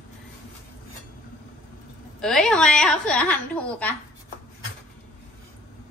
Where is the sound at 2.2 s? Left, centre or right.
Centre.